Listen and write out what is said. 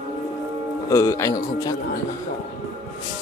Ừ, anh cũng không chắc nữa.